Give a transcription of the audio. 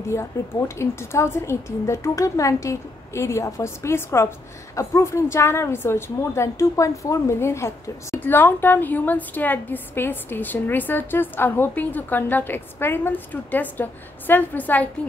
Media report in 2018, the total planted area for space crops approved in China research more than 2.4 million hectares. With long-term human stay at the space station, researchers are hoping to conduct experiments to test a self-recycling